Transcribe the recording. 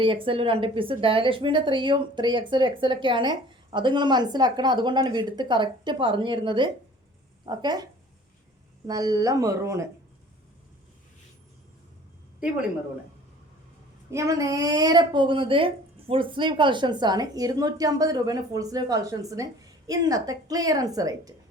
3XL രണ്ട് piece. ധനലക്ഷ്മിന്റെ 3ഉം 3XL XLഒക്കെയാണ്. അത് നിങ്ങൾ മനസ്സിലാക്കണം. അതുകൊണ്ടാണ് വിടുത്ത് കറക്റ്റ് പറഞ്ഞു തരുന്നത്. ഓക്കെ, നല്ല മെറൂണ്, അടിപൊളി മെറൂണ്. ഇനി നമ്മൾ നേരെ പോകുന്നത് full sleeve collections ആണ്. 250 രൂപയാണ് ഫുൾ സ്ലീവ് കളക്ഷൻസിന് ഇന്നത്തെ ക്ലിയറൻസ് റേറ്റ്.